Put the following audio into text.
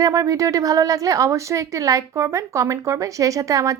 আমার ভিডিওটি ভালো লাগলে অবশ্যই একটি লাইক করবেন, কমেন্ট করবেন, সেই সাথে আমার